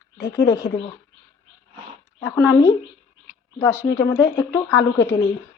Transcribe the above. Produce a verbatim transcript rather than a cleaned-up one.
ঢেকে রেখে দেবো। এখন আমি দশ মিনিটের মধ্যে একটু আলু কেটে নিই।